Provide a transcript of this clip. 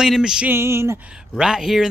Cleaning machine right here in